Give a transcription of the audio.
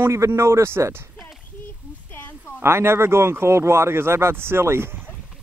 Won't even notice it. Says he who stands on I never go in cold water because I'm not silly.